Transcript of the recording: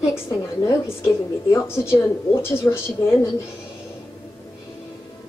Next thing I know, he's giving me the oxygen, water's rushing in, and.